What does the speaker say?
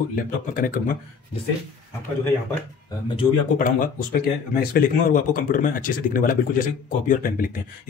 Laptop पर connect करूँगा, जिससे आपका जो है यहाँ पर मैं जो भी आपको पढ़ाऊंगा उस पर क्या है, मैं इस पर लिखूंगा और वो आपको कंप्यूटर में अच्छे से दिखने वाला, बिल्कुल जैसे कॉपी और पेन पे लिखते हैं।